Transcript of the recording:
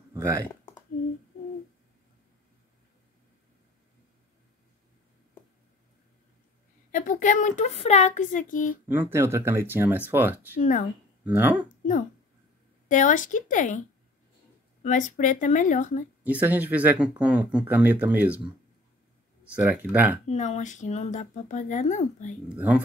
Vai. É porque é muito fraco isso aqui. Não tem outra canetinha mais forte? Não. Não? Não. Eu acho que tem. Mas preta é melhor, né? E se a gente fizer com caneta mesmo? Será que dá? Não, acho que não dá pra apagar não, pai. Vamos.